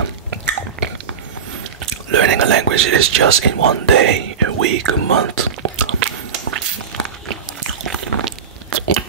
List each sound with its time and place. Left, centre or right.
1.9 s whispering: right
7.2 s biting: right